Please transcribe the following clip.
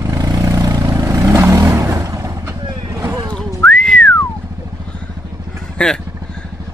Yeah.